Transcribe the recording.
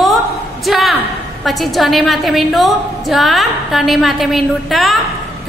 જ. પછી જને માથે મીંડું જ, ટને માથે મીંડું ટ.